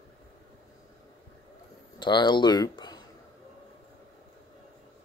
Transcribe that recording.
Tie a loop.